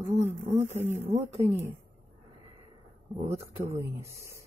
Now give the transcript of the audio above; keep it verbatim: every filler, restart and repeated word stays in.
Вон, вот они, вот они. Вот кто вынес.